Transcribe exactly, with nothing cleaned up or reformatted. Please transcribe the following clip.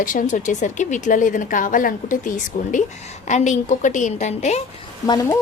Collections వచ్చేసరికి వీటిలో ఏదైనా కావాలనుకుంటే తీసుకోండి. అండ్ ఇంకొకటి ఏంటంటే మనము.